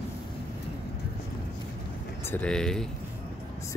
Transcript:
Today,